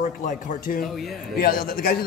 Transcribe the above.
Like cartoon. Oh yeah. Yeah, the guys who